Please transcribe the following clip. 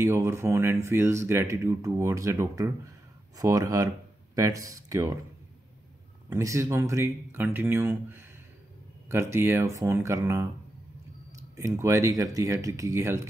Over phone and feels gratitude towards the doctor for her pet's cure. Mrs Pumphrey continue करती है phone करना, inquiry करती है tricky की हेल्थ।